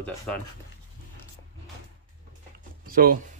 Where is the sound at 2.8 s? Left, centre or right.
Right.